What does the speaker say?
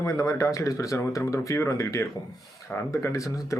இந்த மாதிரி டான்சிலைட்டிஸ் பிரச்சனை திரும்ப திரும்ப ஃபீவர் வந்துக்கிட்டே இருக்கும். அந்த கண்டிஷன்ஸும் திரும்ப.